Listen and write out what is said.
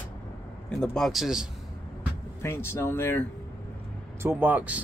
In the boxes, the paint's down there, toolbox.